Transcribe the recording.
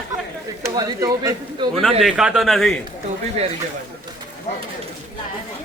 એક તો મારી ટોપી. પૂનમ દેખાતો નથી. ટોપી પહેરી છે પાછી.